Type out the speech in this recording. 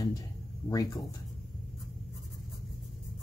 And wrinkled.